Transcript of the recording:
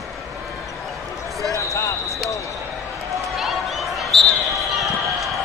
Stay on top. Let's go.